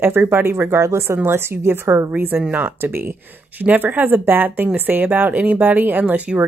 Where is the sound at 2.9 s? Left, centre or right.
Right.